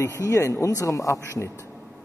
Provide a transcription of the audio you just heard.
Hier in unserem Abschnitt.